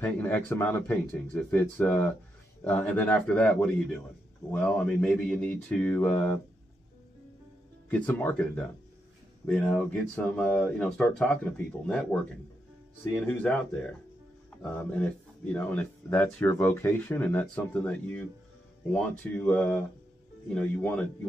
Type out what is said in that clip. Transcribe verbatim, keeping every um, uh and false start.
Painting X amount of paintings. If it's, uh, uh, and then after that, what are you doing? Well, I mean, maybe you need to, uh, get some marketing done, you know, get some, uh, you know, start talking to people, networking, seeing who's out there. Um, and if, you know, and if that's your vocation and that's something that you want to, uh, you know, you wanna, you